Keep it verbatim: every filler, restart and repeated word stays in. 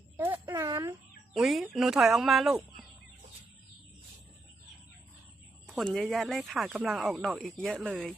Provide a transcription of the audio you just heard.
เออน้ อุ๊ย หนูถอยออกมาลูก ผลเยอะแยะเลยค่ะกำลังออกดอกอีกเยอะเลย